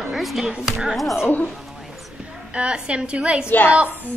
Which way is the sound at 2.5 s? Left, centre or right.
Right.